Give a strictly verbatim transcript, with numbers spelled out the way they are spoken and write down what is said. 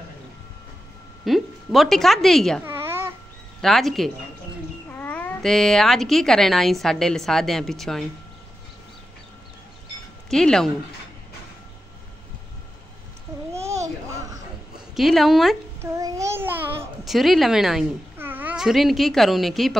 हम्म बोटी खाधी गया राज के? ते आज की करन आई साडे लसादियां पिछों आई? की लाऊं की लाऊं है? छुरी लवण आई। छुरी ने की करूँ ने की?